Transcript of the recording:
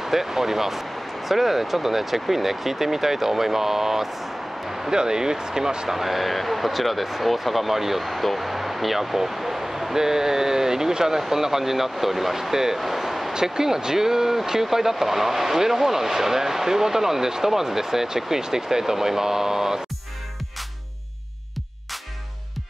ております。それではね、ちょっとねチェックインね聞いてみたいと思います。ではね、入り口着きましたね。こちらです。大阪マリオット都で、入り口はねこんな感じになっておりまして、チェックインが19階だったかな、上の方なんですよね。ということなんで、ひとまずですねチェックインしていきたいと思います。